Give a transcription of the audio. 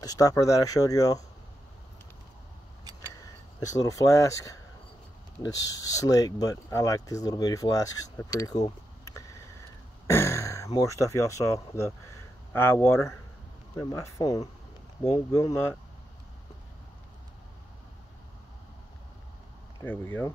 The stopper that I showed y'all. This little flask. It's slick, but I like these little bitty flasks. They're pretty cool. More stuff y'all saw. The iWater. Man, my phone will not. There we go.